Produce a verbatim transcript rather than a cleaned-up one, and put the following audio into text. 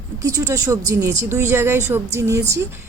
কিছুটা সবজি নিয়েছি, দুই জায়গায় সবজি নিয়েছি।